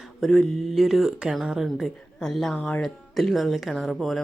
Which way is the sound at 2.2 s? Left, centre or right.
Centre.